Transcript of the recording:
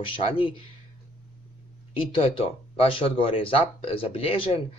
Pošalji. I to je to. Vaš odgovor je zabilježen.